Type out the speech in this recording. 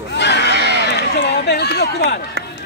Bene, Giova, va bene, non ti preoccupare.